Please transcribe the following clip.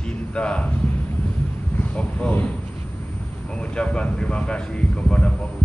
Cinta Off-Road mengucapkan terima kasih kepada Pak.